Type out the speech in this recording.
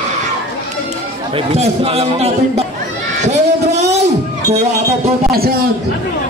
Test na lang natin ba? Second try! Kuha pa po pasan.